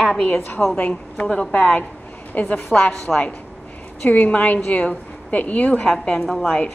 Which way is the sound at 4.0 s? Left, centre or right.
Left.